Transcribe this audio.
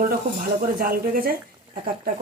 ঝোলটা খুব ভালো করে জাল উঠে গেছে, এক একটা।